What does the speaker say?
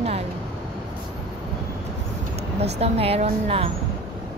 Basta meron na.